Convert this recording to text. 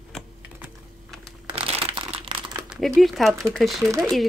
Ve bir tatlı kaşığı da iri